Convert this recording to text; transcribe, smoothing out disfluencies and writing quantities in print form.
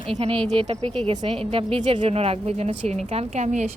এখানে এই যে এটা পেকে গেছে, এটা বীজের জন্য রাখবো, এই জন্য ছিঁড়িনি। কালকে আমি এসে।